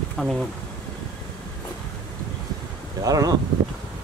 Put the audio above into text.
I mean, Yeah, I don't know.